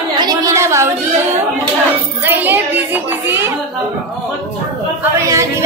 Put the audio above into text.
अनि मिना भाउजू जहिले बिजी बिजी। अब यहाँ।